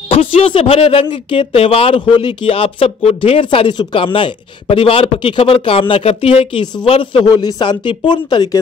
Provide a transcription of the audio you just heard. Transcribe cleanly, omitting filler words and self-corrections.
खुशियों से भरे रंग के त्यौहार होली की आप सबको ढेर सारी शुभकामनाएं। परिवार पक्की खबर कामना करती है कि इस वर्ष होली शांतिपूर्ण तरीके।